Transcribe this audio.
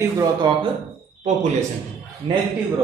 Growth of population, negative growth.